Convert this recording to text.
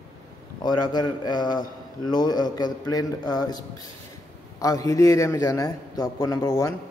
और अगर लो क्या plane hilly area में जाना है तो आपको नंबर 1।